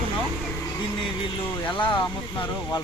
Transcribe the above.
దీన్ని వీళ్ళు ఎలా అమ్ముతున్నారు, వాళ్ళ.